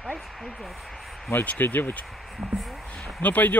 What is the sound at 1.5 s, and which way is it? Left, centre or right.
Speech, left.